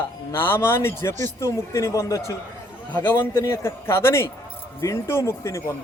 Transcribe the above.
నామాన్ని జపిస్తూ ముక్తిని పొందొచ్చు, భగవంతుని యొక్క కథని వింటూ ముక్తిని పొందొచ్చు.